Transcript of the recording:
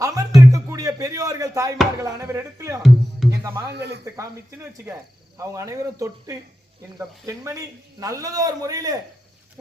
அமர்ந்திருக்கக்கூடிய பெரியோர்கள் தாய்மார்கள் அனைவரிடத்திலும் இந்த மாங்கல்யத்தை காமிச்சுன்னு வச்சுக்க, அவங்க அனைவரும் தொட்டு இந்த பெண்மணி நல்லதோர் முறையிலே.